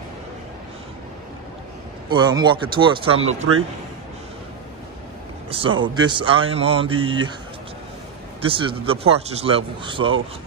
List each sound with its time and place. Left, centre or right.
2.0 s speech: centre
5.5 s speech: centre
8.5 s speech: right